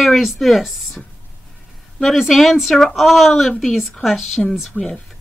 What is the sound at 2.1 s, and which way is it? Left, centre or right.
Speech, centre.